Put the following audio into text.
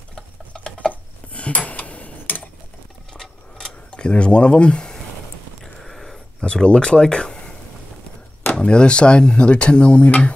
Okay, there's one of them. That's what it looks like. On the other side, another 10 millimeter.